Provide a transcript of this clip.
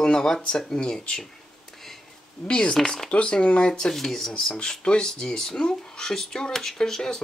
Волноваться не о чем. Бизнес. Кто занимается бизнесом? Что здесь? Ну, шестерочка жезлов.